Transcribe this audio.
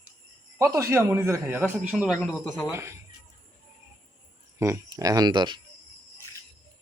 কত শিয়া মনিজের খাইয়া দেখছো কি সুন্দর বাইগুনটা ধরতেছে আবার। এখন ধর।